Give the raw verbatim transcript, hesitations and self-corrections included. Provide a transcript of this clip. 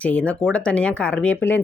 ചെയ്യുന്നത്. കൂടെ തന്നെ ഞാൻ കറിവേപ്പിലയും.